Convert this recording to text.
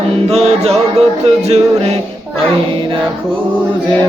অন্ধ জগৎ জুড়ে পাই না খুঁজে।